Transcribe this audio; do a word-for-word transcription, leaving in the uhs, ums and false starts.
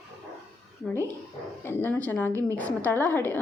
ನೋಡಿ, ಎಲ್ಲನೂ ಚೆನ್ನಾಗಿ ಮಿಕ್ಸ್ ತಳ ಹಡಿ.